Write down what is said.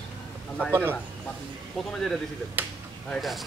না, এটা না, প্রথমে যেটা দিছিলেন। হ্যাঁ, এটা।